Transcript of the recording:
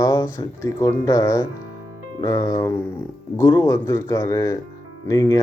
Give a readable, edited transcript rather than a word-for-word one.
சக்தி கொண்ட குரு வந்திருக்காரு, நீங்கள்.